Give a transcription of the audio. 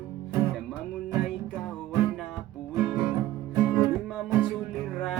Dama mo na ikaw ay napuwing. Problema mong sulira.